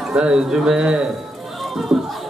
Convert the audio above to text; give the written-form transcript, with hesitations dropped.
나 요즘에.